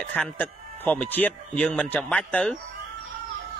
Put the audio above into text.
ខណ្ឌទឹកធម្មជាតិយើងមិនចាំបាច់ទៅ។